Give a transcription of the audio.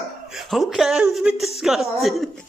Okay, I was a bit disgusted.